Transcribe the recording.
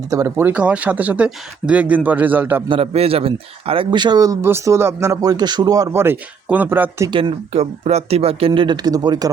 দিতে পারে। পরীক্ষা হওয়ার সাথে সাথে দু একদিন পর রেজাল্ট আপনারা পেয়ে যাবেন। আর এক বিষয় বস্তু হলো, আপনারা পরীক্ষা শুরু হওয়ার পরে কোনো প্রার্থী বা ক্যান্ডিডেট কিন্তু পরীক্ষার।